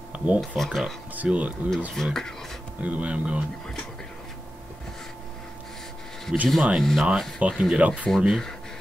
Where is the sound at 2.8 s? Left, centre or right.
Right.